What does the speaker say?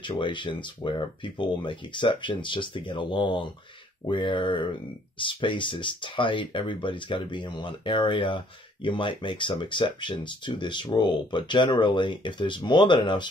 Situations where people will make exceptions just to get along, where space is tight, everybody's got to be in one area. You might make some exceptions to this rule, but generally, if there's more than enough